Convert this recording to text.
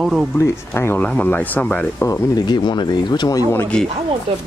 Motoblitz. I ain't gonna lie, I'm gonna light somebody up. We need to get one of these. Which one you wanna get? I want the